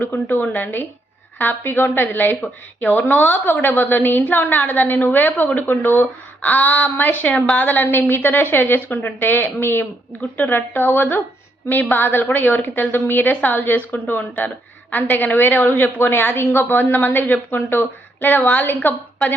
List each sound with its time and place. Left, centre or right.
0.0 s a woman's voice: left